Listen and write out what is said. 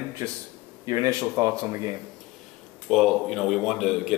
Just your initial thoughts on the game. Well, you know, we wanted to get